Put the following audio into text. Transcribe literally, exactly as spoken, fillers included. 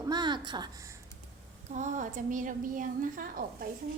มากค่ะ ก็จะมีระเบียงนะคะออกไปข้าง